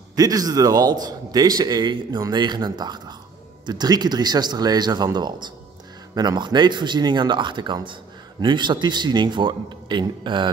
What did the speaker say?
Dit is de DeWalt DCE 089, de 3x360 laser van DeWalt. Met een magneetvoorziening aan de achterkant. Nu statiefvoorziening voor 1